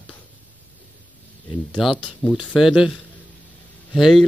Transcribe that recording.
En dat moet verder helemaal.